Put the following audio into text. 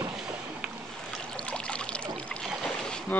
No.